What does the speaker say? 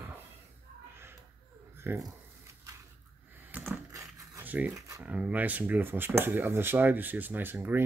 Okay. See, and nice and beautiful, especially the other side. You see it's nice and green.